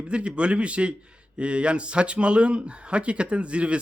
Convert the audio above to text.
Ki böyle bir şey yani saçmalığın hakikaten zirvesi.